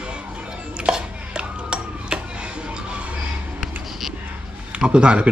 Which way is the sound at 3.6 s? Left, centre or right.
Centre.